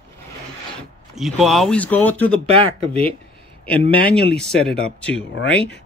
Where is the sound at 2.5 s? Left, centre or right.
Right.